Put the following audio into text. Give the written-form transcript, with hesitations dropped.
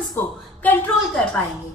को कंट्रोल कर पाएंगे।